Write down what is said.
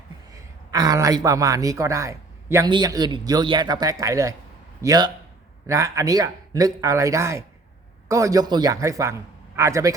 อะไรประมาณนี้ก็ได้ ยังมีอย่างอื่นอีกเยอะแยะตาแป๊ะไก่เลย เยอะนะ อันนี้ก็นึกอะไรได้ ก็ยกตัวอย่างให้ฟัง อาจจะไป